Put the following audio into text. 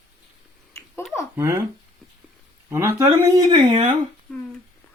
Bu mu? Hı? Anahtarımı yedin ya.